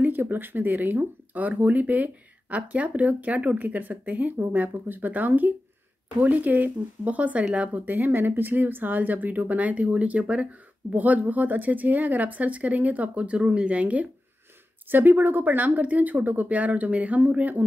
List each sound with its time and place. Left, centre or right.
0.0 s speech: right